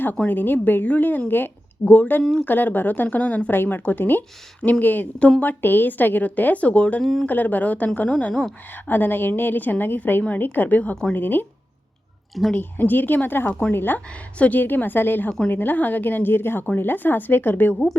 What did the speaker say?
ಹಾಕ್ಕೊಂಡಿದ್ದೀನಿ. ಬೆಳ್ಳುಳ್ಳಿ ನನಗೆ ಗೋಲ್ಡನ್ ಕಲರ್ ಬರೋ ತನಕನೂ ನಾನು ಫ್ರೈ ಮಾಡ್ಕೋತೀನಿ. ನಿಮಗೆ ತುಂಬ ಟೇಸ್ಟಾಗಿರುತ್ತೆ. So golden colour ಬರೋ ತನಕನೂ ನಾನು ಅದನ್ನು ಎಣ್ಣೆಯಲ್ಲಿ ಚೆನ್ನಾಗಿ ಫ್ರೈ ಮಾಡಿ ಕರಿಬೇವು ಹಾಕ್ಕೊಂಡಿದ್ದೀನಿ. ನೋಡಿ, ಜೀರಿಗೆ ಮಾತ್ರ ಹಾಕ್ಕೊಂಡಿಲ್ಲ. ಸೊ ಜೀರಿಗೆ ಮಸಾಲೆಯಲ್ಲಿ ಹಾಕ್ಕೊಂಡಿದ್ನಲ್ಲ, ಹಾಗಾಗಿ ನಾನು ಜೀರಿಗೆ ಹಾಕ್ಕೊಂಡಿಲ್ಲ. ಸಾಸಿವೆ, ಕರಿಬೇವು.